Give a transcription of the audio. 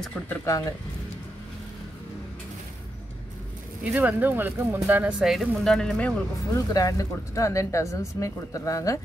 கொடுத்துருக்காங்க. இது வந்து உங்களுக்கு முந்தான சைடு, முந்தானிலுமே உங்களுக்கு ஃபுல் கிராண்டு கொடுத்துட்டு அண்ட் then டசல்ஸுமே கொடுத்துட்றாங்க.